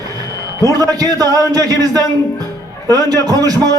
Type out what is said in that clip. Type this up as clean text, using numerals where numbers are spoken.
Buradaki daha önceki bizden önce konuşmalar.